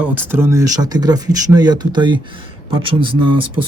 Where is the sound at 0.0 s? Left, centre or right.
Centre.